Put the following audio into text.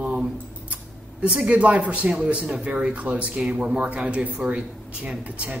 This is a good line for St. Louis in a very close game where Marc-Andre Fleury can potentially.